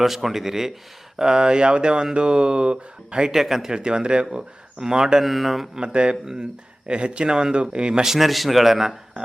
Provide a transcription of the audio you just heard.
ಅಳವಡಿಸ್ಕೊಂಡಿದ್ದೀರಿ. ಯಾವುದೇ ಒಂದು ಹೈಟೆಕ್ ಅಂತ ಹೇಳ್ತೀವಿ, ಅಂದರೆ ಮಾಡರ್ನ್ ಮತ್ತು ಹೆಚ್ಚಿನ ಒಂದು ಈ ಮಷಿನರೀಸ್ಗಳನ್ನು.